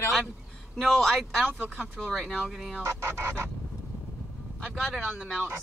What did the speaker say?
No, I don't feel comfortable right now getting out. I've got it on the mount.